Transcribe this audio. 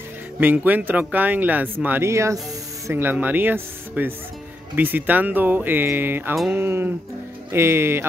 Me encuentro acá en Las Marías, pues visitando a un